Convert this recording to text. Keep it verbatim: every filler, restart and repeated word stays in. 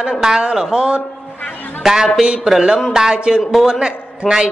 នឹងដើររហូត កាលពីព្រលឹមដើរជើងបួនណា ថ្ងៃ។